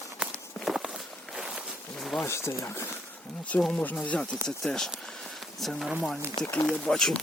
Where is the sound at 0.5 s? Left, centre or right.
Centre.